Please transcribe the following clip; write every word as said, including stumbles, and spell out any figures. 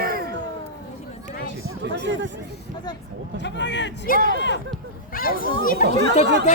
다시 다시. 좋다 좋다.